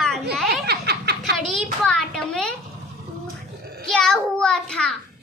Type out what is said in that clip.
Third part में क्या हुआ था?